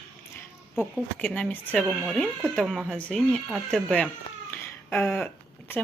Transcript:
Покупки на місцевому ринку та в магазині АТБ. Це